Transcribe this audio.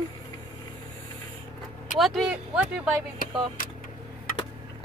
What we buy, baby ko?